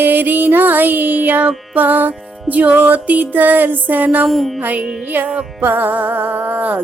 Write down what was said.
చేరిన అయ్యప్ప జ్యోతి దర్శనం అయ్యప్ప.